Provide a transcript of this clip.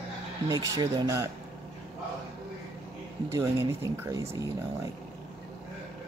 Make sure they're not doing anything crazy, you know, like.